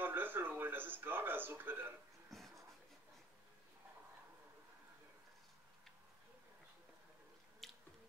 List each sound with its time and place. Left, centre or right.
0.0 s a sound: right
2.3 s writing: centre
7.6 s squish: centre